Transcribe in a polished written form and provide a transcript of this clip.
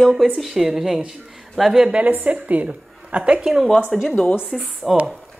Com esse cheiro, gente. La Vie est Belle é certeiro. Até quem não gosta de doces, ó.